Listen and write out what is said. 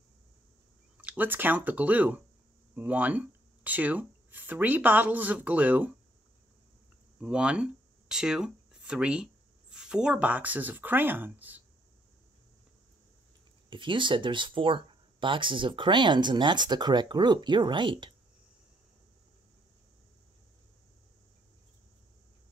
Let's count the glue. 1, 2, 3 bottles of glue. 1, 2, 3, 4 boxes of crayons. If you said there's 4 boxes of crayons and that's the correct group, you're right.